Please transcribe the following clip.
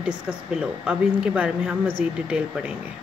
Discussed below. अब इनके बारे में हम मज़ीद डिटेल पढ़ेंगे।